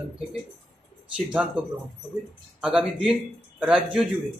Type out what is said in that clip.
থেকে সিদ্ধান্ত গ্রহণ হবে। আগামী দিন রাজ্য জুড়ে।